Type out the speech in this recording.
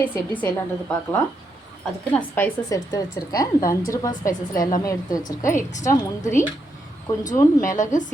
Rice எப்படி செய்யலான்றது பார்க்கலாம். அதுக்கு நான் ஸ்பைசஸ் எடுத்து வச்சுருக்கேன். இந்த 5 ரூபாய் ஸ்பைசஸில் எல்லாமே எடுத்து வச்சுருக்கேன். எக்ஸ்ட்ரா முந்திரி, கொஞ்சோண்டு மிளகு,